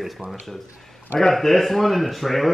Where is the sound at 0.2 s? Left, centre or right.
Right.